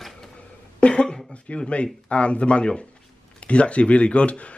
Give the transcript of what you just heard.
Excuse me, and the manual is actually really good.